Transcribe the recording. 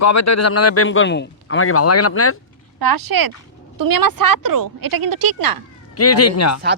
কবে তো হইতেছে আপনাদের প্রেম করবো, আমার কি ভালো লাগে না আপনার? রাশেদ, তুমি আমার ছাত্র, এটা কিন্তু ঠিক না। কি ঠিক না?